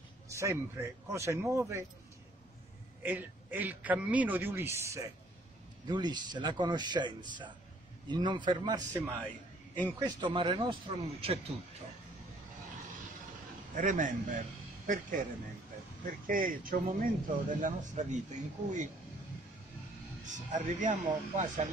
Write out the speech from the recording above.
Sempre cose nuove e il cammino di Ulisse, la conoscenza, il non fermarsi mai. E in questo Mare Nostrum c'è tutto. Remember, perché Remember? Perché c'è un momento della nostra vita in cui arriviamo quasi.